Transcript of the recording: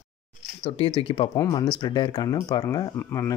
தொட்டியை தூக்கி பார்ப்போம், மண் ஸ்ப்ரெட்டாக இருக்கான்னு பாருங்கள். மண்.